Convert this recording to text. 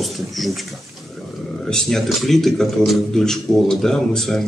Жуть как. Сняты плиты, которые вдоль школы, да, мы с вами.